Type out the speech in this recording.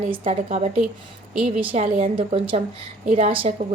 ఇస్తాడు. కాబట్టి ఈ విషయాలు యందు కొంచెం నిరాశకు.